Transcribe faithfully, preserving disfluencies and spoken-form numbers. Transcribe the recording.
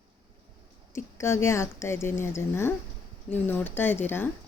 ತಿಕ್ಕಾಗೆ ಹಾಕ್ತಾಯಿದ್ದೀನಿ ಅದನ್ನು, ನೀವು ನೋಡ್ತಾ ಇದ್ದೀರಾ.